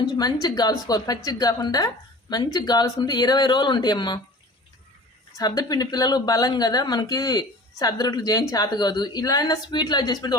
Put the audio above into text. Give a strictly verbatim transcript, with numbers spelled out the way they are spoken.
కొంచెం మంచిగా కాల్చుకోవాలి, పచ్చిగా కాకుండా మంచిగా కాల్చుకుంటే ఇరవై రోజులు ఉంటాయమ్మా. సద్దపిండి పిల్లలు బలం కదా, మనకి సద్ద రొట్టెలు చేయని చేత కాదు. ఇలా అయినా స్వీట్ లాగా చేసి పెడితే.